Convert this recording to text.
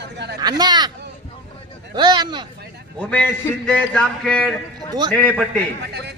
अण्णा, ए अण्णा. Umesh Shinde, Jamkhed, निळीपट्टी.